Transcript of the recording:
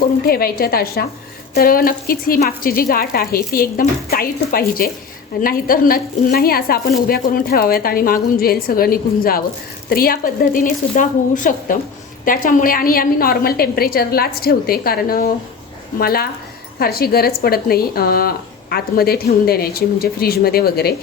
करून ठेवायच्यात अशा. तर नक्कीच ही मागची जी गाठ आहे ती एकदम टाईट पाहिजे, नाहीतर नाही असं आपण उभ्या करून ठेवाव्यात आणि मागून जेल सगळं निघून जावं. तर या पद्धतीने सुद्धा होऊ शकतं. त्याच्यामुळे आणि या मी नॉर्मल टेम्परेचरलाच ठेवते, कारण मला फारशी गरज पडत नाही आतमध्ये ठेवून देण्याची, म्हणजे फ्रीजमध्ये वगैरे.